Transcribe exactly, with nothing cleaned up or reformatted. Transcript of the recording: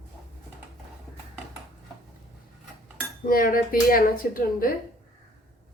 ഞാൻ ഇവിടെ തീ അണച്ചിട്ടുണ്ട്.